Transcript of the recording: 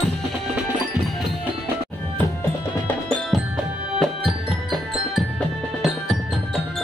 (no speech)